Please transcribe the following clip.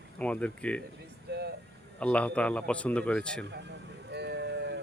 আমাদেরকে আল্লাহ তাআলা পছন্দ করেছেন।